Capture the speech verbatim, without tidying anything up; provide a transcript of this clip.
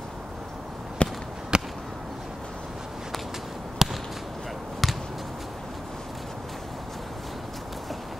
(no speech)